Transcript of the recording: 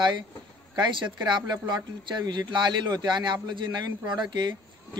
आहे. काही शेतकरी आपल्या प्लॉटच्या व्हिजिटला आलेले होते आणि आपलं जे नवीन प्रॉडक्ट आहे.